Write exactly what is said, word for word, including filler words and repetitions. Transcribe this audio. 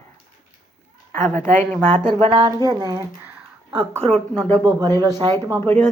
આ બધાયની માતર બનાવવાની છે ને, અખરોટનો ડબ્બો ભરેલો સાઈડમાં પડ્યો.